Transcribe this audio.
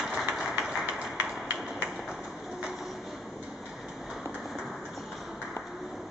(no speech)